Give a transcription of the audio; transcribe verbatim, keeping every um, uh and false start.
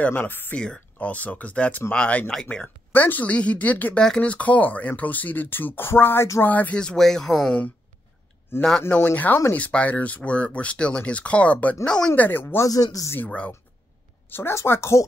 Amount of fear also, because that's my nightmare. Eventually, he did get back in his car and proceeded to cry drive his way home, not knowing how many spiders were, were still in his car, but knowing that it wasn't zero. So that's why Colt